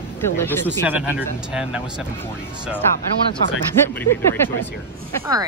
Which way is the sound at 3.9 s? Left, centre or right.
Centre.